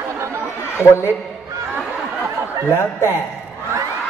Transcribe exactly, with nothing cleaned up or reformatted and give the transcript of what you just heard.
บนลิฟต์ แล้วแต่